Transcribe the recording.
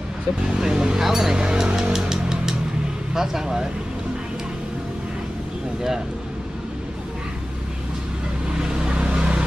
Xúc này mình tháo cái này ra, tháo xăng lại. Này chưa?